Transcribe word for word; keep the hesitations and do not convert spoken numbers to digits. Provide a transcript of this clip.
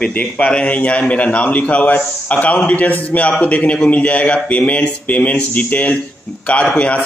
देख पा रहे हैं यहाँ मेरा नाम लिखा हुआ है। अकाउंट डिटेल्स इसमें आपको देखने को मिल जाएगा, payments, payments details, card को यहाँ से।